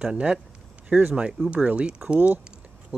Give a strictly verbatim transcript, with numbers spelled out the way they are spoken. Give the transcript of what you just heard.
Dot net. Here's my uber elite cool.